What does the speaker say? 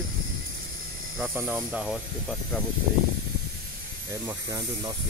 Para o canal Homem da Roça, que eu faço para vocês, mostrando o nosso